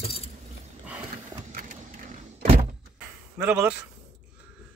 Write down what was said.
Merhabalar.